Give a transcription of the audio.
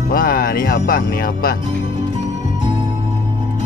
哇，你好棒，你好棒！